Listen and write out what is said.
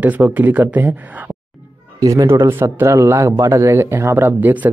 पर क्लिक करते हैं। इसमें टोटल 17 लाख बांटा जाएगा। यहाँ पर आप देख सकते।